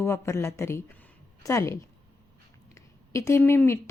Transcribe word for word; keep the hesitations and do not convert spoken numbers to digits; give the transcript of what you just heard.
वापरला तरी चालेल. इथे मी मीठ.